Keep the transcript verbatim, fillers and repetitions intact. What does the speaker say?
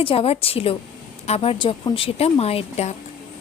যাওয়ার ছিল, আবার যখন সেটা মায়ের ডাক।